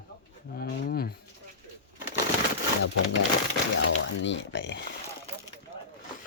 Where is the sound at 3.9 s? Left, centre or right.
Left.